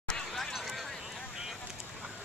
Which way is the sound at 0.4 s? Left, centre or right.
Centre.